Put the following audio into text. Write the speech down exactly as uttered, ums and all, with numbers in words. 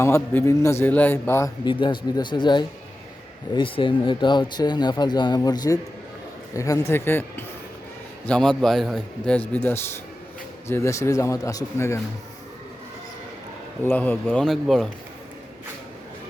জামাত বিভিন্ন জেলায় বা বিদেশ বিদেশে যায়। এই সেম এটা হচ্ছে নেপাল জামে মসজিদ। এখান থেকে জামাত বাইর হয় দেশ বিদেশ, যে দেশেরই জামাত আসুক না কেন। আল্লাহু আকবার, অনেক বড়।